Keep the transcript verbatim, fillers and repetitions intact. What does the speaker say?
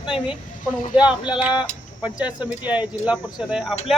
नाही मी, पण उद्या आपल्याला पंचायत समिती आहे, जिल्हा परिषद आहे, आपल्या.